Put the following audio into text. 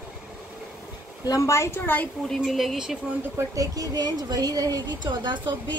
लंबाई चौड़ाई पूरी मिलेगी शिफॉन दुपट्टे की। रेंज वही रहेगी 1420।